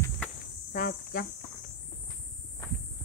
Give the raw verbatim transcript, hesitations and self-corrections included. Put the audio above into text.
さっちゃん。